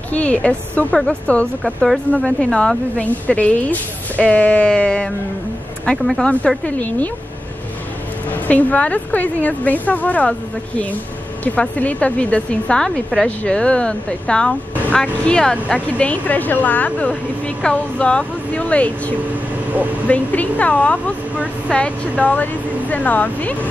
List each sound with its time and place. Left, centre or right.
0.1 s speech: centre
6.6 s a woman's voice: centre
8.5 s a woman's voice: centre
11.4 s a woman's voice: centre